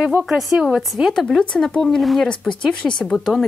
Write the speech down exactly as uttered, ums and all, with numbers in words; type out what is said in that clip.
Его красивого цвета блюдца напомнили мне распустившиеся бутоны.